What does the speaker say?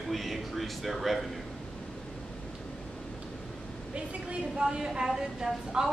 Increase their revenue. Basically, the value added that's our